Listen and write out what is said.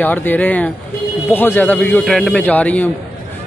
प्यार दे रहे हैं, बहुत ज़्यादा वीडियो ट्रेंड में जा रही हैं।